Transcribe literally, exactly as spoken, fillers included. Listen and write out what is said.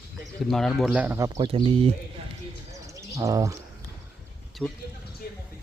ขึ้นมาด้านบนแล้วนะครับ ก็จะมี เอ่อ ชุด